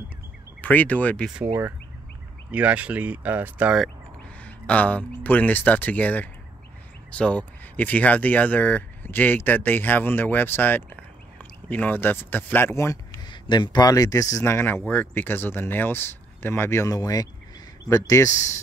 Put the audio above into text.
Pre-do it before you actually start putting this stuff together. So if you have the other jig that they have on their website, you know, the flat one, then probably this is not gonna work because of the nails that might be on the way. But this